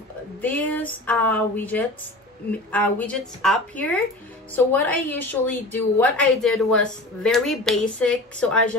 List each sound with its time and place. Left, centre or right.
0.4 s a woman's voice: centre